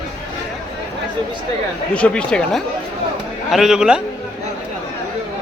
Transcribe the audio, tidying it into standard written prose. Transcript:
220 টাকা না? আর ওইগুলা?